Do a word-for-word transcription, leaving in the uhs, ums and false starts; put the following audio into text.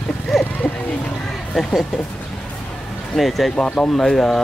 នេះចេកបោះដុំនៅ។